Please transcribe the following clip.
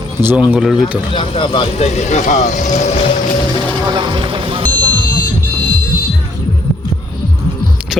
জঙ্গলের ভিতর।